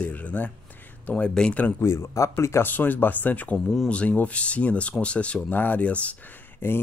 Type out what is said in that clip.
Seja, né? Então é bem tranquilo. Aplicações bastante comuns em oficinas, concessionárias, em